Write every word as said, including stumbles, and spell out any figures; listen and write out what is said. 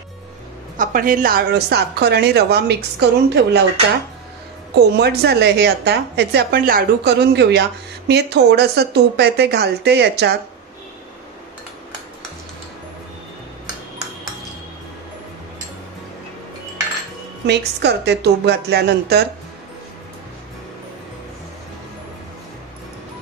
आपण हे ला साखर आणि रवा मिक्स करून ठेवला होता, कोमट झालंय हे. आता याचे आपण लाडू करून घेऊया. मी हे थोडंसं तूप आहे ते घालते याच्यात. मिक्स करते तूप घातल्यानंतर.